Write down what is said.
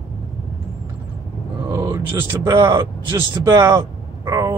Oh, just about, just about. Oh.